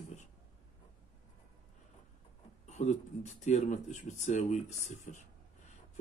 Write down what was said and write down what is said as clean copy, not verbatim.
خد ال determinant إيش بتساوي؟ صفر.